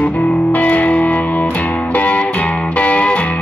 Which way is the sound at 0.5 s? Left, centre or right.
Left.